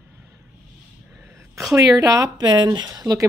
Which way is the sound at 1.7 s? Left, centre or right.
Right.